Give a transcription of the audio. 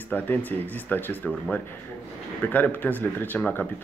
Atenție, există aceste urmări pe care putem să le trecem la capitolul.